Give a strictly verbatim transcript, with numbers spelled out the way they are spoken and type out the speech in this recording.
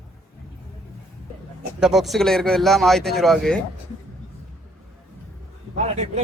இந்த பாக்ஸுக்குள்ள இருக்கிறது எல்லாம் ஆயிரத்தி அஞ்சூறு ரூபாக்கு.